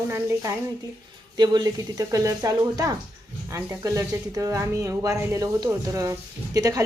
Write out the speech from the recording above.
आणले काय माहिती. ते बोलले की तिथं कलर चालू होता आणि त्या कलरच्या तिथं आम्ही उभा राहिलेलो होतो, तर तिथं खाली.